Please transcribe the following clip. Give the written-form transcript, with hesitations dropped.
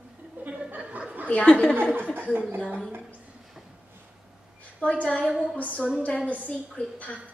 The avenue of cool limes. By day I walk my son down the secret path.